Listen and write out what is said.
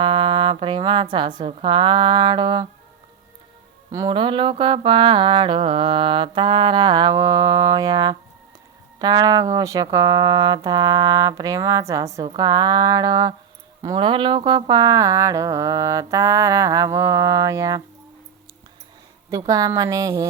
प्रेमाचा सुखाड, मूळ लोक पाड तारावया. टाळ घोष कथा प्रेमाचा सुकाळ, मूळ लोक पाड तारावया. तुका म्हणे हे.